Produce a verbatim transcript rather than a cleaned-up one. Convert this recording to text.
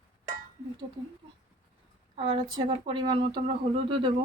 দুইটা তিনটা। আবার হচ্ছে এবার পরিমাণ মতো আমরা হলুদও দেবো।